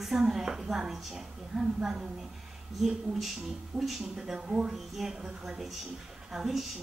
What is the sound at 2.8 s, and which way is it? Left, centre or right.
A woman's voice, centre.